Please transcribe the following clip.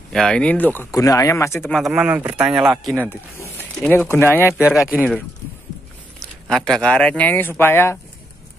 Ya, ini untuk kegunaannya masih teman-teman bertanya lagi nanti. Ini kegunaannya biar kayak gini loh. Ada karetnya ini supaya.